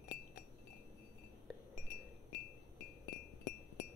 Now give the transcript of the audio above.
(no speech)